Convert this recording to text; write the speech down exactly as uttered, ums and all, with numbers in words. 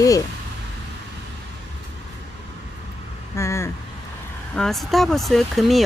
아, 어, 스타보스 금이.